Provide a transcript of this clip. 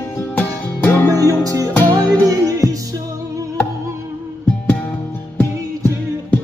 我没勇气爱你一生。一句。